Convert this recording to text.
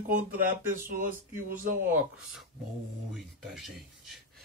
Encontrar pessoas que usam óculos. Muita gente.